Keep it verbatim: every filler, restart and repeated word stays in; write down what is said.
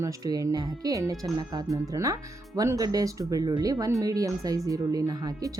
ಅಷ್ಟು ಎಣ್ಣೆ ಹಾಕಿ, ಎಣ್ಣೆ ಚೆನ್ನಾಗಿ ಕಾದ ನಂತರ ಒಂದು ಗಡ್ಡೆಯಷ್ಟು ಬೆಳ್ಳುಳ್ಳಿ, ಒಂದು ಮೀಡಿಯಮ್ ಸೈಜ್ ಈರುಳ್ಳಿನ ಹಾಕಿ.